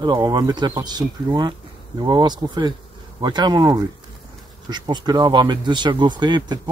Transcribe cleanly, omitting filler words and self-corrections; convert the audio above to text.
Alors on va mettre la partition plus loin et on va voir ce qu'on fait. On va carrément l'enlever. Parce que je pense que là on va remettre deux cires gaufrées, peut-être pas.